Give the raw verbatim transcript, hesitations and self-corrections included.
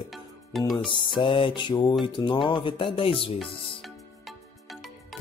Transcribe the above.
umas sete, oito, nove, até dez vezes.